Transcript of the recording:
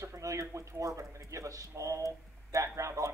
Are familiar with Tor, but I'm going to give a small background on